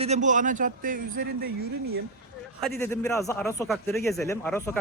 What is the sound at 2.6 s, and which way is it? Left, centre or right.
Speech, centre.